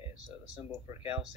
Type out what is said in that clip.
Okay, so the symbol for calcium.